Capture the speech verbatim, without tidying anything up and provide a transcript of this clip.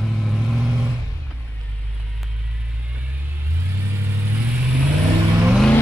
(no speech)